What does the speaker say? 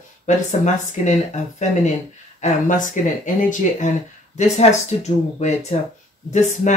But it's a masculine and feminine, masculine energy, and this has to do with this man.